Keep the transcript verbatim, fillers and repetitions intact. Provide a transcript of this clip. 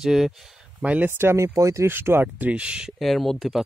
যে মাইলেজটা আমি পঁয়ত্রিশ টু আটত্রিশ এর মধ্যে পাচ্ছি।